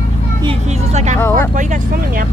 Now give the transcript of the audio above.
He's just like, I'm parked. Why are you guys filming me? I'm